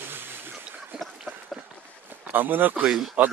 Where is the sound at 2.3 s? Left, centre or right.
Right.